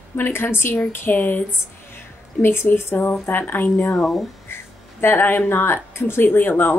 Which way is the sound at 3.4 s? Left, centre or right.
Left.